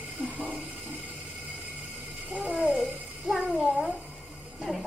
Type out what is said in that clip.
โอ้โห ยังแล้ว ไหน